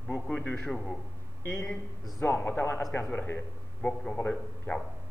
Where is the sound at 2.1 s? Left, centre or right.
Left.